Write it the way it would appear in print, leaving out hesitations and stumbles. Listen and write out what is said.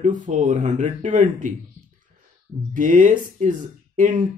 to 420. Base is in.